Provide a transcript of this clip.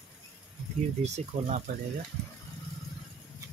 धीरे धीरे से खोलना पड़ेगा।